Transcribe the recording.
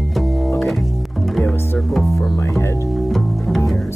Okay, we have a circle for my head, the ears.